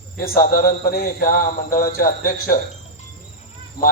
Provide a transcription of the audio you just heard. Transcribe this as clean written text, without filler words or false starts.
हे साधारणपणे ह्या मंडळाचे अध्यक्ष.